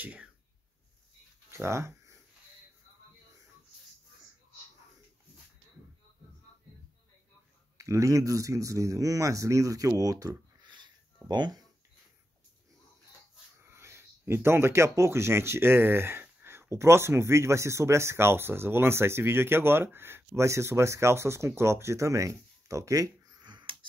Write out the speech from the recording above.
Tá? Lindos, lindos, lindos. Um mais lindo do que o outro. Tá bom? Então, daqui a pouco, gente, o próximo vídeo vai ser sobre as calças. Eu vou lançar esse vídeo aqui agora. Vai ser sobre as calças com cropped também, tá ok?